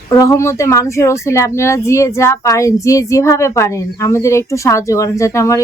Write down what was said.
রহমতে মানুষের ওসিলে আপনারা যে যা পারেন, যে যেভাবে পারেন আমাদের একটু সাহায্য করেন, যাতে আমার।